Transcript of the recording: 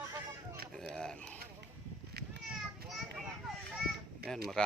Ayan. Ayan, marami.